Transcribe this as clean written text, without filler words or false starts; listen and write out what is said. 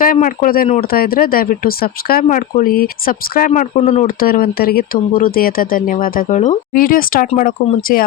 ಮಾಡ್ಕೊಳ್ಳದೆ ನೋಡ್ತಾ ಇದ್ರೆ ದಯವಿಟ್ಟು ಸಬ್ಸ್ಕ್ರೈಬ್ ಮಾಡ್ಕೊಳ್ಳಿ. ಸಬ್ಸ್ಕ್ರೈಬ್ ಮಾಡ್ಕೊಂಡು ನೋಡ್ತಾ ಇರುವಂತರಿಗೆ ತುಂಬ ಹೃದಯದ ಧನ್ಯವಾದಗಳು. ವಿಡಿಯೋ ಸ್ಟಾರ್ಟ್ ಮಾಡೋಕ್ಕೂ ಮುಂಚೆ.